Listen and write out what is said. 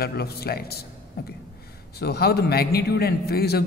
Couple of slides. Okay, so how the magnitude and phase of